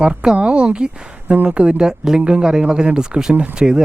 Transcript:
Work ആവുമെങ്കിൽ നിങ്ങൾക്ക് ഇതിന്റെ ലിങ്കും കാര്യങ്ങളൊക്കെ ഞാൻ ഡിസ്ക്രിപ്ഷനിൽ ചെയ്ത്.